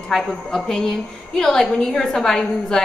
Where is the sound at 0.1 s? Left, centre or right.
Centre.